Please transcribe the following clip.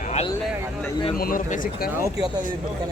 ಅಲ್ಲೇ 300 ರೂಪಾಯಿ ಸಿಗ್ತಾನೆ. ನಾವು ಕೇಳ್ತಾ ಇದೀವಿ.